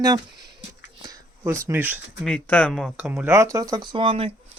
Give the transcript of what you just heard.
Ось мій термоакумулятор так званий.